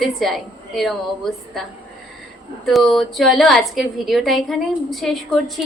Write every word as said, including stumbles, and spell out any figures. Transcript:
চাই, এরম অবস্থা। তো চলো, আজকের ভিডিওটা এখানেই শেষ করছি।